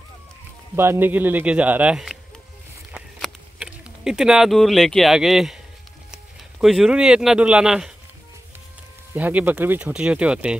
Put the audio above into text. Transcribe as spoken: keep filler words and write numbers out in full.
बांधने के लिए लेके जा रहा है। इतना दूर लेके आ गए, कोई ज़रूरी है इतना दूर लाना? यहाँ के बकरे भी छोटे छोटे होते हैं।